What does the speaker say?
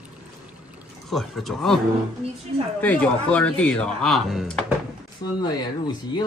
呵，这酒，这酒喝着地道啊。嗯，孙子也入席了。